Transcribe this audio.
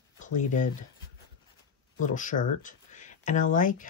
Pleated little shirt. And I like